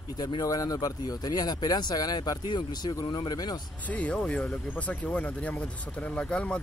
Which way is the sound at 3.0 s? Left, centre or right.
Left.